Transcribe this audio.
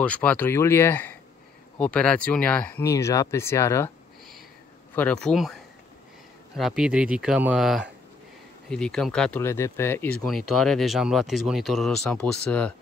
24 iulie, operațiunea Ninja pe seară, fără fum. Rapid ridicăm caturile de pe izgonitoare. Deja am luat izgonitorul jos, am pus.